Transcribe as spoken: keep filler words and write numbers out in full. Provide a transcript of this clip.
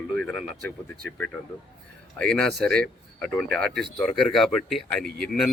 ఏదైనా నచ్చకపోతే చెప్పేటోళ్ళు. అయినా సరే అటువంటి ఆర్టిస్ట్ దొరకరు కాబట్టి ఆయన ఎన్న.